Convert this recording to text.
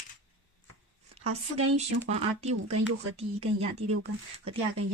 好，4根一循环啊，第5根又和第一根一样，第6根和第二根一样。